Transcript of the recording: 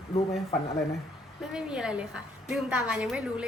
รู้ไหมฝันอะไรไหม ไม่มีอะไรเลยค่ะ ลืมตามายังไม่รู้เลย